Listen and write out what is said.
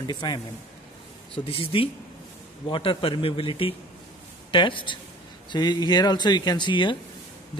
25 mm. So this is the water permeability test. So here also you can see here.